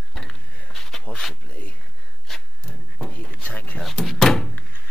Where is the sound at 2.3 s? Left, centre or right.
Centre.